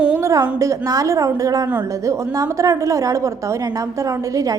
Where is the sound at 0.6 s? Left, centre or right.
Right.